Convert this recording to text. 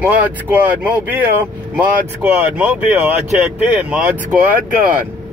Mod Squad Mobile, Mod Squad Mobile. I checked in, Mod Squad gone.